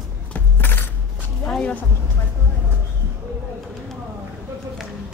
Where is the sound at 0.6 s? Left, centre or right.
Left.